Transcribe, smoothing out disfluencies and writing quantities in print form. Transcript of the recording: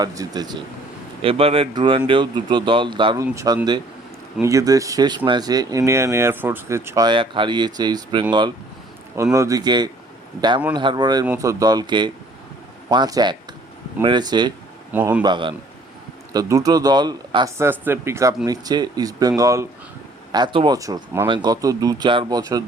জিতেছে। এবারে ডুরান্ডেও দুটো দল দারুণ ছন্দে। নিজেদের শেষ ম্যাচে ইন্ডিয়ান এয়ারফোর্সকে 6-1 হারিয়েছে ইস্টবেঙ্গল। অন্যদিকে ডায়মন্ড হারবারের মতো দলকে 5-1 মেরেছে মোহনবাগান। তো দুটো দল আস্তে আস্তে পিক আপ নিচ্ছে। ইস্টবেঙ্গল এত বছর, মানে গত 2-4 বছর।